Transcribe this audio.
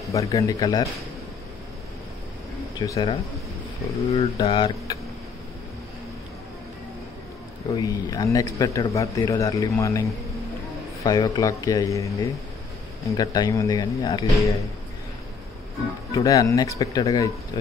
Burgundy colour చూసారా, full dark. ఈ unexpected birth ఈరోజు early morning 5 o'clockకి అయ్యింది. ఇంకా టైం ఉంది కానీ అర్లీ టుడే అన్ఎక్స్పెక్టెడ్గా.